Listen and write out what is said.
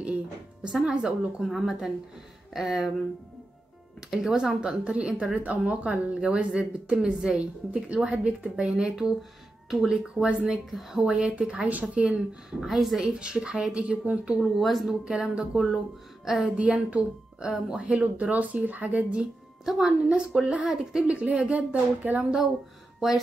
إيه. بس أنا عايزه أقول لكم عامة، الجواز عن طريق الإنترنت أو مواقع الجواز ديت بتتم إزاي. الواحد بيكتب بياناته، طولك، وزنك، هواياتك، عايشه فين، عايزه إيه في شريك حياتك يكون طوله ووزنه والكلام ده كله، ديانته، مؤهلة الدراسي، الحاجات دي. طبعا الناس كلها هتكتب لك اللي هي جاده والكلام ده.